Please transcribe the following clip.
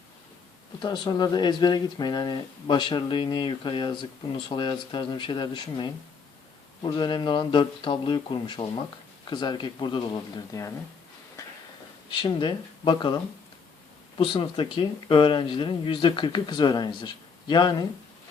Bu tarz sorularda ezbere gitmeyin. Hani başarılıyı niye yukarı yazdık, bunu sola yazdık tarzında bir şeyler düşünmeyin. Burada önemli olan dörtlü tabloyu kurmuş olmak. Kız erkek burada da olabilirdi yani. Şimdi bakalım. Bu sınıftaki öğrencilerin %40'ı kız öğrencidir. Yani